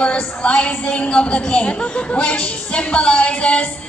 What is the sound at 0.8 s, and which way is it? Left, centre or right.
A woman's voice, left.